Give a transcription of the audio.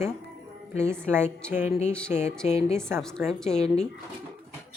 Please like చేయండి, share చేయండి, subscribe చేయండి.